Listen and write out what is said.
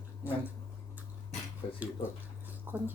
แม่นไปซื้อต้น คน